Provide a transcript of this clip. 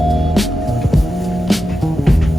(no speech)